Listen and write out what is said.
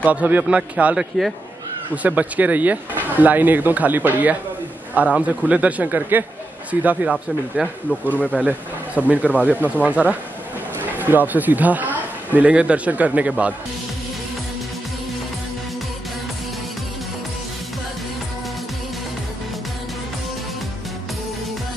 तो आप सभी अपना ख्याल रखिए, उससे बच के रहिए। लाइन एकदम खाली पड़ी है, आराम से खुले दर्शन करके सीधा फिर आपसे मिलते हैं। लोकरू में पहले सबमिट करवा दे अपना सामान सारा, फिर आपसे सीधा मिलेंगे दर्शन करने के बाद।